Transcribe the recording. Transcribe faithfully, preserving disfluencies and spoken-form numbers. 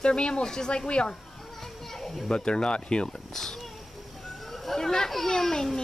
They're mammals just like we are. But they're not humans. They're not human.